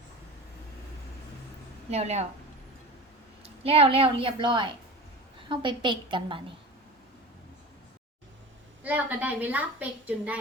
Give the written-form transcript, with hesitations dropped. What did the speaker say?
แล้วแล้ว แล้วแล้วเรียบร้อย เฮาไปเป๊กกันบัดนี้ แล้วก็ได้เวลาเป๊กจนได้